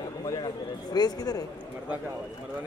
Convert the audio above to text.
Craze किधर है? मर्दा का आवाज, मर्दा।